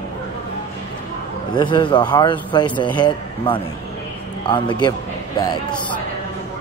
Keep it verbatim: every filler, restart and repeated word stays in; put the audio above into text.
This is the hardest place to hit money on the gift bags.